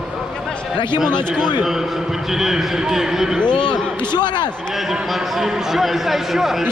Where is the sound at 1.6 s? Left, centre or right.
Centre.